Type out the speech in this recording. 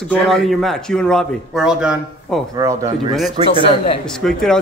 Going on in your match, you and Robbie? We're all done. Oh, we're all done. Did you win it? Squeaked it out. You squeaked it out.